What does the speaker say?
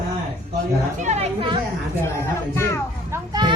ตอนนี้ ชื่ออะไรคะ ไม่ใช่อาหารเป็นอะไรครับอย่างเช่น น้องก้าว